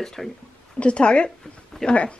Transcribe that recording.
Just Target. Just Target? Yep. Okay.